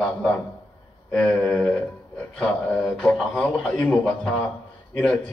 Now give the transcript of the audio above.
Dhaqaaqdaan. Koox ahaan waxaa ii muuqataa inaad.